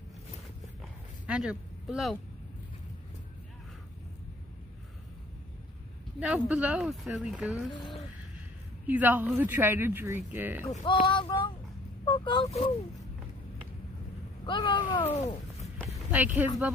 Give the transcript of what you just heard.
Andrew, blow. No, blow, silly goose. He's all trying to drink it. Go, go, go, go, go, go. Go, go, go. Like his bubble.